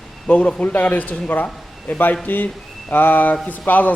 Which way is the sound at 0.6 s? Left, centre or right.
Left.